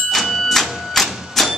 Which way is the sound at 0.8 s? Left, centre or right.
Centre.